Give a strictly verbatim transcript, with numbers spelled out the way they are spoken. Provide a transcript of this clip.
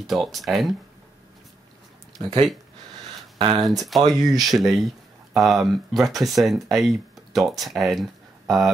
Dot n. Okay, and I usually um, represent A dot n uh,